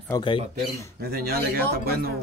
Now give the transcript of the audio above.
Ok. Paterno. Enseñarle que ya está bueno.